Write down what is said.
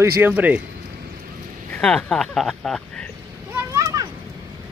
Diciembre.